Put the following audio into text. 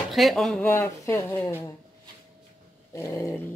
Après, on va faire.